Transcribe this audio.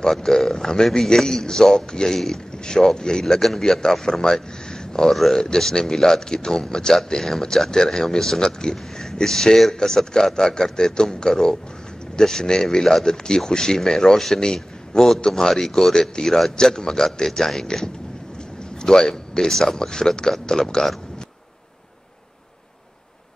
पाक हमें भी यही ज़ौक़, यही शौक़, यही लगन भी अता फरमाए और जश्न मिलाद की धूम मचाते हैं, मचाते रहें। उम्मीद सुन्नत की इस शेर का सदका अता करते, तुम करो जश्न विलादत की खुशी में रोशनी, वो तुम्हारी गोरे तीरा जगमगाते जाएंगे। दुआएं बेहिसाब मग़फ़िरत का तलबगार हूँ।